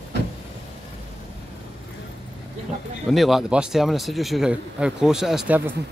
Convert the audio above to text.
We're nearly at the bus terminus, it just shows you how close it is to everything.